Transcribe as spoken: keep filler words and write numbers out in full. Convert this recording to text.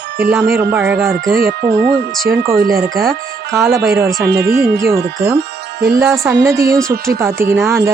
எல்லாமே ரொம்ப அழகாக இருக்குது. எப்பவும் சிவன் கோவிலில் இருக்க கால பைரவர் சன்னதி இங்கேயும் இருக்குது. எல்லா சன்னதியும் சுற்றி பார்த்தீங்கன்னா அந்த.